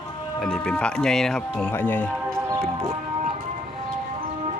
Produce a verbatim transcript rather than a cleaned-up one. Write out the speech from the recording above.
อันนี้เป็นพระใหญ่นะครับองค์พระใหญ่เป็นโบสถ์